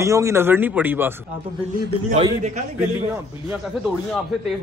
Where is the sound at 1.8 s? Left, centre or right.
Centre.